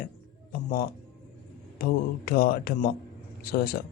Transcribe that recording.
ဗန်းမော် ဗုဒ္ဓဓမ္မဆိုဆို။